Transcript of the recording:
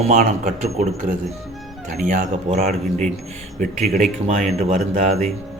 அவமானம் கற்றுக் கொடுக்கிறது. தனியாக போராடுகின்றேன், வெற்றி கிடைக்குமா என்று வருந்தாதே.